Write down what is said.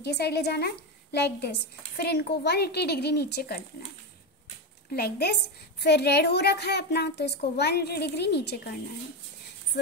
ये साइड ले जाना है लाइक this. फिर इनको 180 डिग्री नीचे कर देना है लाइक this. फिर रेड हो रखा है अपना, तो इसको 180 डिग्री नीचे करना है।